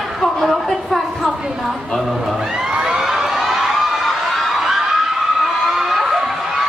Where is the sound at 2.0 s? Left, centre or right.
Centre.